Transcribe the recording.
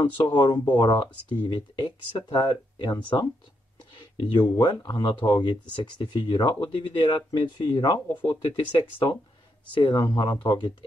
Så har hon bara skrivit x här ensamt. Joel, han har tagit 64 och dividerat med 4 och fått det till 16. Sedan har han tagit